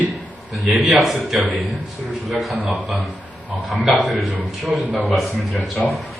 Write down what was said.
예비학습격인 수를 조작하는 어떤 감각들을 좀 키워준다고 말씀을 드렸죠.